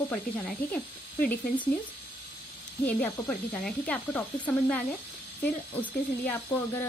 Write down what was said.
पढ़ के जाना है, ठीक है। फिर डिफेंस न्यूज़, ये भी आपको पढ़ के जाना है, ठीक है। आपको टॉपिक समझ में आ गया। फिर उसके लिए आपको अगर